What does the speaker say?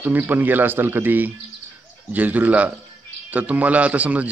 तुम्ही पण गेला असाल कधी जेजुरीला, तर तुम्हाला आता समजा.